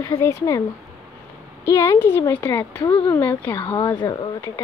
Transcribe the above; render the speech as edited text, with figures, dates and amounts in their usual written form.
Vou fazer isso mesmo. E antes de mostrar tudo meu que é rosa, eu vou tentar.